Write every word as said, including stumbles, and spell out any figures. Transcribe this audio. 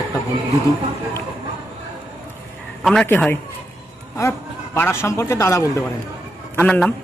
একটা বোন, দিদি। আপনার কি হয়? আর পাড়ার সম্পর্কে দাদা বলতে পারেন। আপনার নাম?